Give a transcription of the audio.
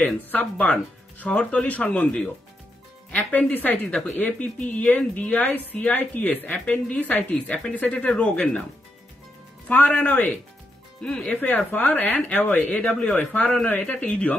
সাববার্ন শহরতলি সম্বন্ধীয়। অ্যাপেন্ডিসাইটিস, দেখো APPENDICITS, appendicitis, appendicitis একটা রোগের নাম। Far and away, FAR far and away, AWA far and away, এটা একটা ইডিয়ম।